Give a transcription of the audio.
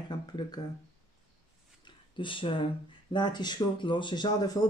Gaan plukken. Dus laat die schuld los. Je zal er veel.